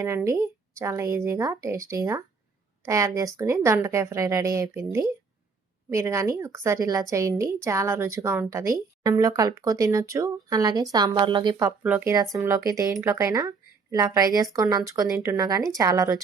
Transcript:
అండి, చాలా ఈజీగా టేస్టీగా తయారు చేసుకుని దొండకాయ ఫ్రై రెడీ అయిపోయింది. మీరు కానీ ఒకసారి ఇలా చేయండి, చాలా రుచిగా ఉంటుంది. అన్నంలో కలుపుకో తినొచ్చు, అలాగే సాంబార్లోకి, పప్పులోకి, రసంలోకి, దేంట్లోకైనా ఇలా ఫ్రై చేసుకొని నంచుకొని తింటున్నా కానీ చాలా రుచి.